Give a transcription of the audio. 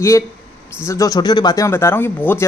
ये जो छोटी छोटी बातें मैं बता रहा हूँ ये बहुत।